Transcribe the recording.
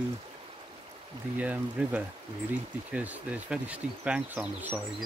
The river really, because there's very steep banks on the side.